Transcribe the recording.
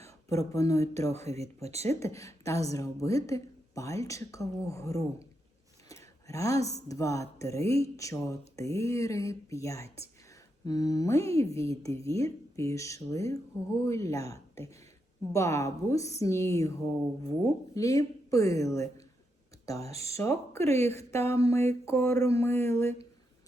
Пропоную трохи відпочити та зробити пальчикову гру. Раз, два, три, чотири, п'ять. Ми від двір пішли гуляти. Бабу снігову ліпили, пташок крихтами кормили.